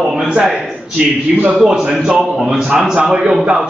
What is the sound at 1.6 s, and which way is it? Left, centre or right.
A man's voice, centre.